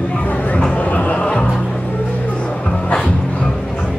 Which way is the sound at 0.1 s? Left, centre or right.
Left.